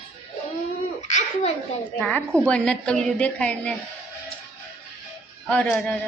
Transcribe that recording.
આંખ બંધ કર. આખું બંધ નથી કર્યું, દેખાય ને. અરે અરે.